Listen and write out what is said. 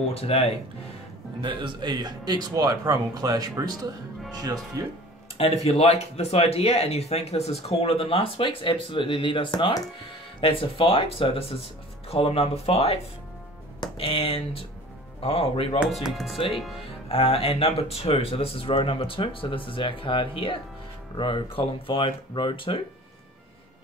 Today. And that is a XY Primal Clash booster, just for you. And if you like this idea and you think this is cooler than last week's, absolutely let us know. That's a 5, so this is column number 5. And, oh, I'll re-roll so you can see. And number 2, so this is row number 2. So this is our card here, column 5, row 2.